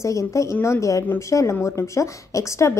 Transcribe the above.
ದೋಸೆಗಿಂತ ಇನ್ನೊಂದು 2 ನಿಮಿಷ ಇಲ್ಲ 3 ನಿಮಿಷ ಎಕ್ಸ್ಟ್ರಾ.